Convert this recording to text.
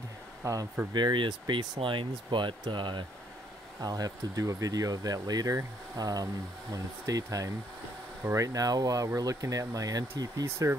For various baselines, but I'll have to do a video of that later when it's daytime. But right now we're looking at my NTP server.